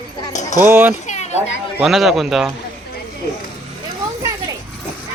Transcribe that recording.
कोण कोणाचा कोणता?